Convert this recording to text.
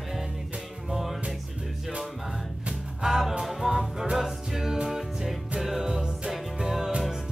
Anything more makes you lose your mind. I don't want for us to take pills, take pills.